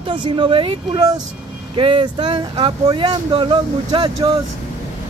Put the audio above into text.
Sino vehículos que están apoyando a los muchachos.